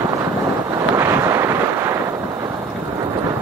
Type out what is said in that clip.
(no speech)